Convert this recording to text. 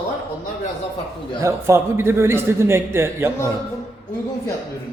Var. Onlar biraz daha farklı oluyor. Ha, farklı bir de böyle istediğin renkte yapma. Bunlar uygun fiyatlı ürünler.